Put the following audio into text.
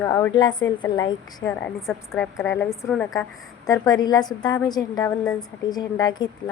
आवडला असेल तर लाईक, शेअर आणि सबस्क्राईब करायला विसरू नका. तर परीलासुद्धा आम्ही झेंडावंदनसाठी झेंडा घेतला.